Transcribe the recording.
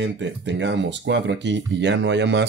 Tengamos 4 aquí y ya no haya más.